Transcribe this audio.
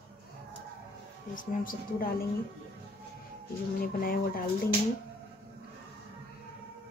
इसमें हम सत्तू डालेंगे, ये जो मैंने बनाया वो डाल देंगे।